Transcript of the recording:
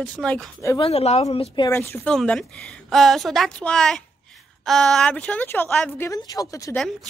It's like it wasn't allowed from his parents to film them. So that's why I've returned the chocolate. I've given the chocolate to them.